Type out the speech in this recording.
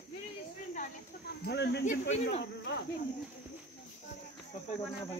मलाई मेन्सन पनि नगर्नु ल। सबै गर्नु।